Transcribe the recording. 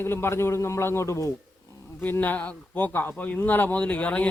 പറഞ്ഞു വിടും, നമ്മളങ്ങോട്ട് പോകും, പിന്നെ പോക്കാം. അപ്പോൾ ഇന്നലെ മുതൽ ഇറങ്ങി.